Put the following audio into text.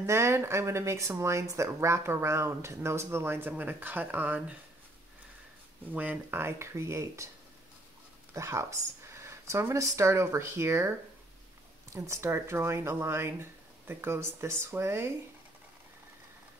And then I'm going to make some lines that wrap around, and those are the lines I'm going to cut on when I create the house. So I'm going to start over here and start drawing a line that goes this way.